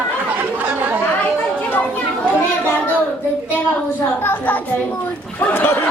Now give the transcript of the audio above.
그래, 나도 늑대가 무서워. 덜덜.